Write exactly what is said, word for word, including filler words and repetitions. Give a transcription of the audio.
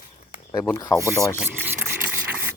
ไปบนเขาบนดอยครับ